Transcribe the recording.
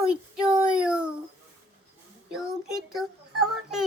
있어요. 여기도 아버지.